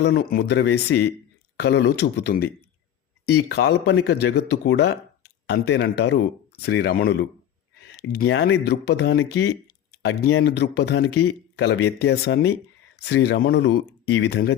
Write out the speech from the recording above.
ముద్రవేసి కలలో చూపుతుంది. ఈ కాల్పనిక జగత్తు కూడా అంతేనంటారు శ్రీ రమణులు. జ్ఞాని దృక్పథానికి అజ్ఞాని దృక్పథానికి కల వ్యత్యాసాన్ని శ్రీ రమణులు ఈ విధంగా.